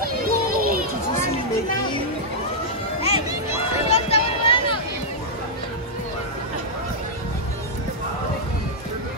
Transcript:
Whoa, did you see Mickey?